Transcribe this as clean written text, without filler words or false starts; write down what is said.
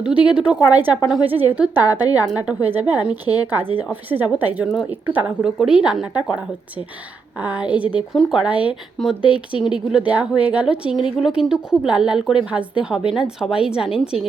দুদিকে দুটো কড়াই চাপানো হয়েছে, যেহেতু তাড়াতাড়ি রান্নাটা হয়ে যাবে আর আমি খেয়ে কাজে অফিসে যাব, তাই জন্য একটু তাড়াহুড়ো করেই রান্নাটা করা হচ্ছে। আর এই যে দেখুন কড়াইয়ের মধ্যে এই চিংড়িগুলো দেওয়া হয়ে গেল। চিংড়িগুলো কিন্তু খুব লাল লাল করে ভাজতে হবে না, সবাই জানেন চিংড়ি।